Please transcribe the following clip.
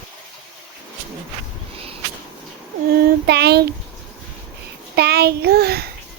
Thank you.